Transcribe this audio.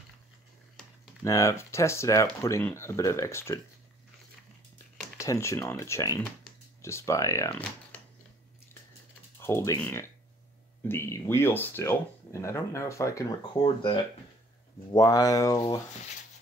Now I've tested out putting a bit of extra tension on the chain just by holding the wheel still, and I don't know if I can record that while